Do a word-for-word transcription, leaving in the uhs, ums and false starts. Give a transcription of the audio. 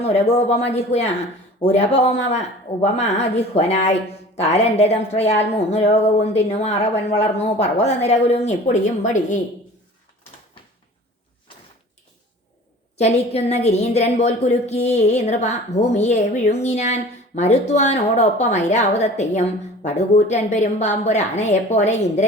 ഉരഗോപമജിഹ്വ ഉരപോമ ഉപമാജിഹ്വനായി. കാലന്റെ ദംഷ്ട്രയാൽ മൂന്നു ലോകവും തിന്നുമാറവൻ വളർന്നു. പർവ്വതനിര കുലുങ്ങിപ്പൊടിയുമ്പടി ചലിക്കുന്ന ഗിരീന്ദ്രൻ പോൽ കുലുക്കി നൃപ ഭൂമിയെ വിഴുങ്ങിനാൻ. മരുത്വാനോടൊപ്പം ഐരാവതത്തെയും പടുകൂറ്റൻ പെരുമ്പാമ്പൊരാനയെപ്പോലെ ഇന്ദ്ര.